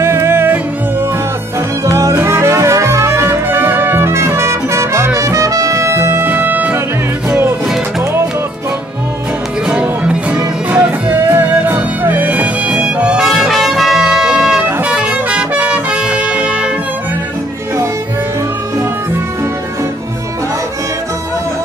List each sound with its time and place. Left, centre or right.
0.0 s music: right
1.9 s music: right
6.3 s music: right
7.2 s music: right
9.7 s music: right
11.1 s music: right
11.7 s music: right
12.8 s music: centre
13.3 s music: centre